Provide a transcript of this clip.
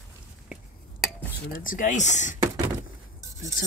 So that's guys. That's